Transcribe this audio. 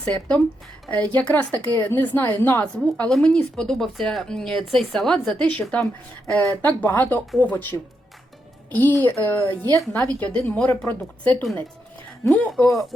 Рецептом. Якраз таки не знаю назву, але мені сподобався цей салат за те, що там так багато овочів. І є навіть один морепродукт, це тунець. Ну,